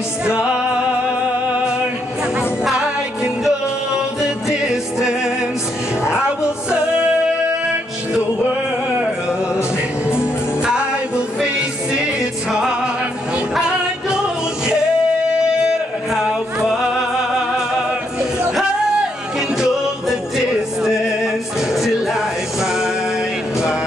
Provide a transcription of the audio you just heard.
Star. I can go the distance. I will search the world. I will face its harm. I don't care how far. I can go the distance till I find my